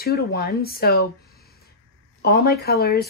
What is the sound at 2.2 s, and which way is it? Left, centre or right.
Speech, left.